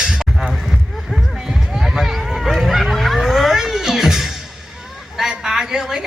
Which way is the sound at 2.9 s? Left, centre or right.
Centre.